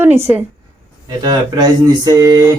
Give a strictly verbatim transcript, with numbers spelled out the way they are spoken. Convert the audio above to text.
নিছে? এটা প্রাইস নিছে।